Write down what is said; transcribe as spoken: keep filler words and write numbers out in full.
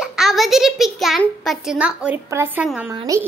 അവതരിപ്പിക്കാൻ പറ്റുന്ന ഒരു പ്രസംഗമാണ്.